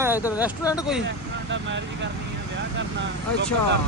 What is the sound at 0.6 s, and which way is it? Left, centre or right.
Speech, centre.